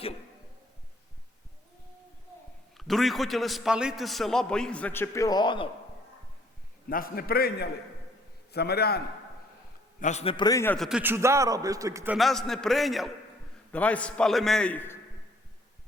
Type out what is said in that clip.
Другі хотіли спалити село, бо їх зачепив гонор. Нас не прийняли. Самаряни. Нас не прийняли, та ти чуда робиш, та нас не прийняли. Давай спалимо їх.